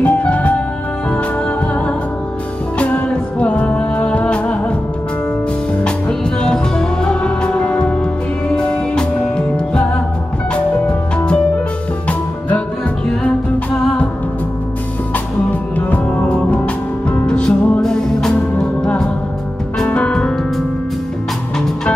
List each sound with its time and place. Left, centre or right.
0.0 s music: left
2.8 s music: left
5.9 s music: centre
10.9 s music: left
16.1 s music: left
19.9 s music: left